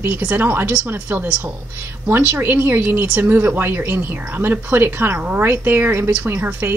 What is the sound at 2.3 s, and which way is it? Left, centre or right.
Speech, right.